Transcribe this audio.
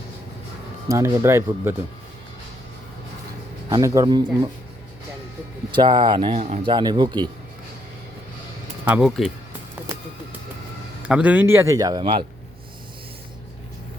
આની dry fruit બધું. આની કર ચા ને ચાની ભૂકી. હા, ભૂકી. આ બધું ઇન્ડિયાથી જ આવે માલ.